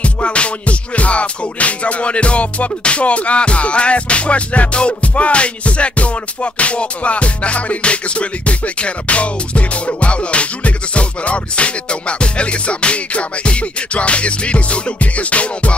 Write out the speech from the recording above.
While I'm on your strip, high codeines. I want it all, fuck the talk. I ask my questions after open fire in your sector on the fucking walk by. Now how many niggas really think they can oppose the immortal outlaws? You niggas are souls, but I already seen it though. Mount Elias, I mean, comma, Edie. Drama is needy, so you getting stolen by.